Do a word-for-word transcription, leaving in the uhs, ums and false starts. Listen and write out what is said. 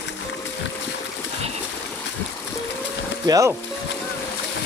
Cuidado.